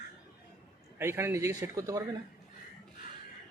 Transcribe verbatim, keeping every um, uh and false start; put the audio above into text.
এইখানে নিজেকে সেট করতে পারবে না।